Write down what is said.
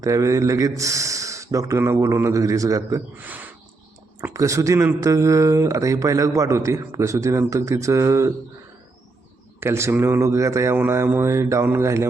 त्यावेळी लगेच डॉक्टरांना बोलवणं गरजेचं जातं. प्रसूतीनंतर आता ही पहिल्याच पाठ होती. प्रसूतीनंतर तिचं कॅल्शियम लेवल वगैरे आता या उन्हाळ्यामुळे डाऊन राहिल्या.